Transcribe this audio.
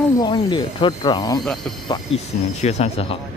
光列车长在110年7月30号。